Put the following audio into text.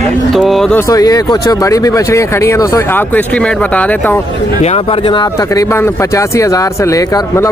तो दोस्तों ये कुछ बड़ी भी बछड़ियाँ खड़ी हैं। दोस्तों आपको एस्टीमेट बता देता हूँ। यहाँ पर जनाब तकरीबन 85,000 से लेकर मतलब।